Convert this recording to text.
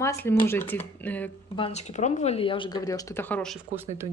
Масле мы уже эти баночки пробовали, я уже говорила, что это хороший вкусный тунец.